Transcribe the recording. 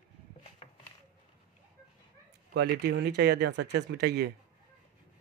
Quality होनी चाहिए, यहाँ से अच्छे से मिटाइए।